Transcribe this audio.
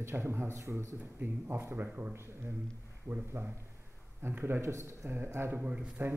Chatham House rules of being off the record will apply. And could I just add a word of thanks?